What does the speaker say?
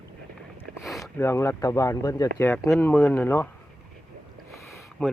เรื่องรัฐบาลเพิ่นจะแจกเงินหมื่นน่ะเนาะ มื้อ